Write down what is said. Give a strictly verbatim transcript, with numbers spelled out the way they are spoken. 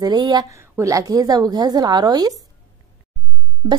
المنزلية والأجهزة وجهاز العرايس. بس.